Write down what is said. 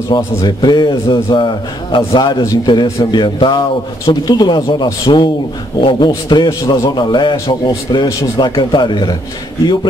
Nossas represas, as áreas de interesse ambiental, sobretudo na Zona Sul, alguns trechos da Zona Leste, alguns trechos da Cantareira. E o